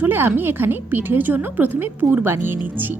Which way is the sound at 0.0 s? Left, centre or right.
Right.